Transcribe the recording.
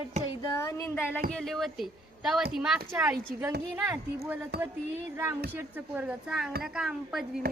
इथं निंदायला गेले होते, तेव्हा ती मागच्या आळीची गंगी ना, ती बोलत होती, रामू शेठचं पोरग चांगल्या काम पदवी.